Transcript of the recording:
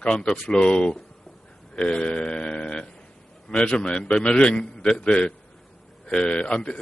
Counterflow measurement by measuring the